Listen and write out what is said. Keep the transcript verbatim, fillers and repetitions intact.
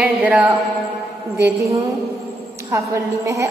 ज़रा देती हूँ, हाफ ईयरली में है।